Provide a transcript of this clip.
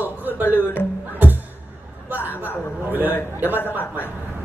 ขึ้นบอลลูน บ้าเปล่า เอาไปเลย เดี๋ยวมาสมัครใหม่